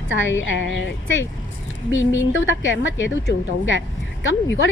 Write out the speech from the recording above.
就係即係面面都得嘅，乜嘢都做到嘅。咁如果你